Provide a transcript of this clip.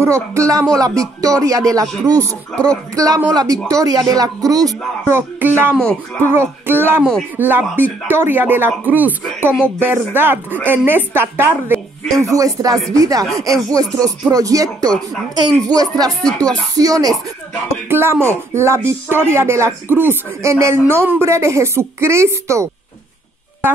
Proclamo la victoria de la cruz, proclamo la victoria de la cruz, proclamo la victoria de la cruz como verdad en esta tarde, en vuestras vidas, en vuestros proyectos, en vuestras situaciones. Proclamo la victoria de la cruz en el nombre de Jesucristo.